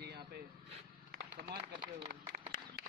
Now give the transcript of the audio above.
यहाँ पे सम्मान करते हुए।